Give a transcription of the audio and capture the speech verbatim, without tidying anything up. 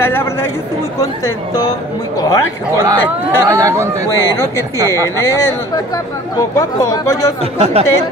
La verdad, yo estoy muy contento, muy contento. Ahora ya contento. Bueno, ¿qué tiene? Poco a poco. Poco a poco, yo estoy contento.